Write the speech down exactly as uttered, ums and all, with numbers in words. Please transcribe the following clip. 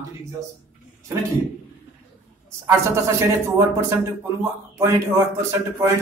چھُنہ ٹھیٖک؟ اَرسَتَتھ اَشاریہ ژور پٔرسَنٹ، کُنوُہ پویِنٛٹ ٲٹھ پٔرسَنٹ، پویِنٛٹ۔